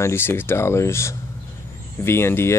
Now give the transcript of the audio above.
$96. VNDS.